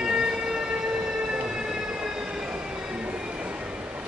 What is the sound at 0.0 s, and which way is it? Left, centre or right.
Train, right.